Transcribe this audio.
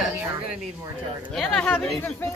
You're gonna need more tartar. And I haven't even finished.